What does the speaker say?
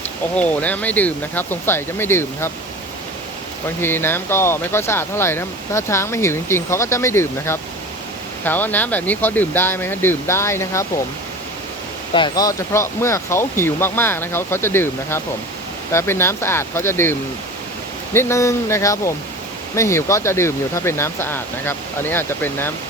โอ้โหนะไม่ดื่มนะครับ สงสัยจะไม่ดื่มครับ บางทีน้ำก็ไม่ค่อยสะอาดเท่าไหร่นะถ้าช้างไม่หิวจริงๆเขาก็จะไม่ดื่มนะครับ ถามว่าน้ำแบบนี้เขาดื่มได้ไหมครับดื่มได้นะครับ ผม แต่ก็เฉพาะเมื่อเขาหิวมากๆนะครับเขาจะดื่มนะครับ ผม แต่เป็นน้ำสะอาดเขาจะดื่ม นิดนึงนะครับ ผม ไม่หิวก็จะดื่มอยู่ถ้าเป็นน้ำสะอาดนะครับ อันนี้อาจจะเป็นน้ำ